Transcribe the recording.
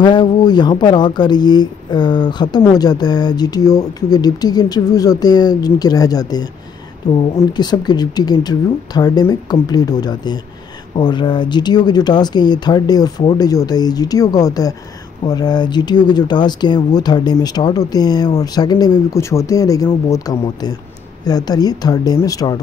है वो यहाँ पर आकर ये ख़त्म हो जाता है जीटीओ, क्योंकि डिप्टी के इंटरव्यूज़ होते हैं जिनके रह जाते हैं, तो उनके सब के डिप्टी के interview third day में कंप्लीट हो जाते हैं। और जीटीओ के जो टास्क हैं ये थर्ड डे और फोर्थ डे जो होता है ये जीटीओ का होता है, और जीटीओ के जो टास्क हैं वो थर्ड डे में स्टार्ट होते हैं और सेकंड डे में भी कुछ होते हैं लेकिन वो बहुत कम होते हैं, ज़्यादातर ये थर्ड डे में स्टार्ट।